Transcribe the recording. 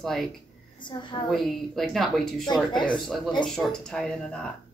Like So how way, like not way too short, but it was a little short to tie it in a knot.